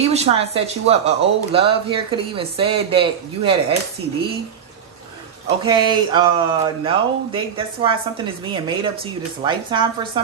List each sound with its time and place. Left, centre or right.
0.0 s speech: centre
5.7 s speech: centre